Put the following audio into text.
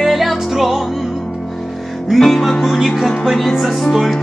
Делят трон. Не могу никак понять за столько.